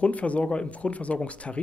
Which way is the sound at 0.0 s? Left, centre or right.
Left.